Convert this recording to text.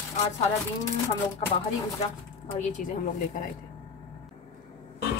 आज सारा दिन हम लोगों का बाहर ही गुजरा और ये चीज़ें हम लोग लेकर आए थे।